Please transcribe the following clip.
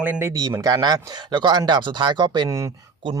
เล่นได้ดีเหมือนกันนะ แล้วก็อันดับสุดท้ายก็เป็นกุน